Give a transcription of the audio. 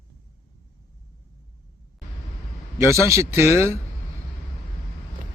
열선 시트.